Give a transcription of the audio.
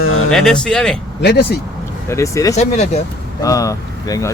Leather seat lah ni. Leather seat. Leather seat ni. Semi leather. Ha, tengok.